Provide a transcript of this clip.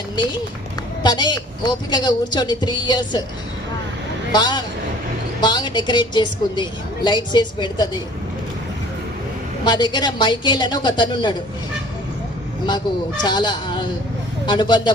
అన్నీ తనే ఓపికగా కూర్చొని 3 years బాగా బాగా డెకరేట్ చేసుకుంది, లైట్స్ వేసి పెడుతుంది. మా దగ్గర మైకేల్ అని ఒక అతను ఉన్నాడు, మాకు చాలా అనుబంధం.